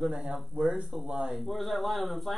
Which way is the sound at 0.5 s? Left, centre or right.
Right.